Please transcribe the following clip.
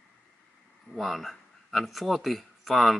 1 and 41.